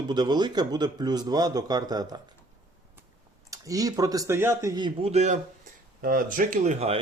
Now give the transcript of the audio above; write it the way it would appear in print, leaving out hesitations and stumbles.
Буде велика, буде плюс 2 до карти атаки. І протистояти їй буде Джекіл і Гайд.